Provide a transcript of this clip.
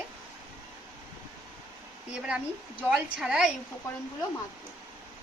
দিয়ে এবার আমি জল ছাড়া এই উপকরণগুলো মাখবো।